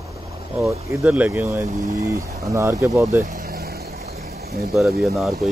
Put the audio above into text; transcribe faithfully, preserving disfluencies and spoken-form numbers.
और इधर लगे हुए हैं जी अनार के पौधे, यहीं पर अभी अनार कोई।